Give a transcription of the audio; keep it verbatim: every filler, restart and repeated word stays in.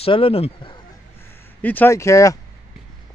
Selling them. You take care.